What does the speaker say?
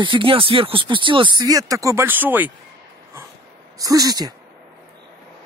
Фигня сверху спустилась, свет такой большой. Слышите?